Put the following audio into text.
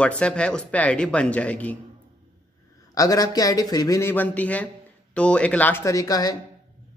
WhatsApp है उस पर आईडी बन जाएगी। अगर आपकी आईडी फिर भी नहीं बनती है तो एक लास्ट तरीका है।